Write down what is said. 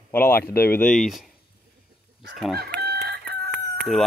What I like to do with these, just kind of do